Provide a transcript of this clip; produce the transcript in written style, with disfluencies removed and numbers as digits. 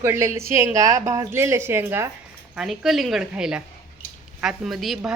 उकडलेल्या शेंगा, भाजलेल्या शेंगा आणि कलिंगड खायला आतमध्ये.